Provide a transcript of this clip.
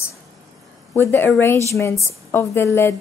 With the arrangements of the LED.